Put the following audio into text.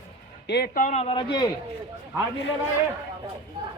हे 51,000चे. हा दिलेला एक.